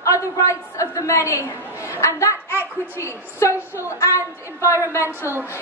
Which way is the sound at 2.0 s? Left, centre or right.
Left.